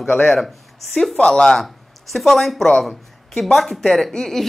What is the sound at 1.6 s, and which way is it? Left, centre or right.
Speech, centre.